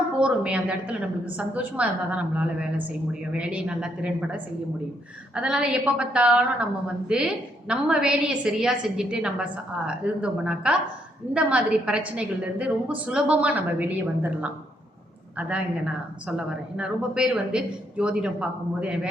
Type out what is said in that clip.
போகிறோமே, அந்த இடத்துல நம்மளுக்கு சந்தோஷமாக இருந்தால் தான் நம்மளால் வேலை செய்ய முடியும், வேலையை நல்லா திறன்பட செய்ய முடியும். அதனால் எப்போ பார்த்தாலும் நம்ம வந்து நம்ம வேலையை சரியாக செஞ்சுட்டு நம்ம இருந்தோம்னாக்கா இந்த மாதிரி பிரச்சனைகள்லேருந்து ரொம்ப சுலபமாக நம்ம வெளியே வந்துடலாம். அதான் இங்கே நான் சொல்ல வரேன். ஏன்னா ரொம்ப பேர் வந்து ஜோதிடம் பார்க்கும்போது என்